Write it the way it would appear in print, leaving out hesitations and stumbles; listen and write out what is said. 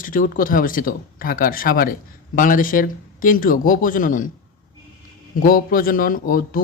Institute কোথায় অবস্থিত? ঢাকার সাভারে। বাংলাদেশের কেন্দ্রীয় গো প্রজনন ও।